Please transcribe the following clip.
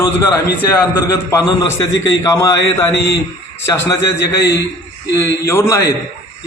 रोजगार हमीच्या अंतर्गत पानन रस्त्याची काही कामं आहेत आणि शासनाच्या जे काही योजना आहेत.